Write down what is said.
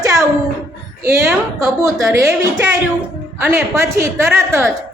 બચાવવું એમ કબૂતરે વિચાર્યું અને પછી તરત જ.